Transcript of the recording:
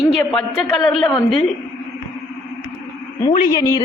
இங்கே பச்சை கலர்ல வந்து மூலிகை நீர்.